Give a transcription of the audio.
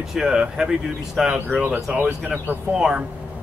Get you a heavy duty style grill that's always going to perform.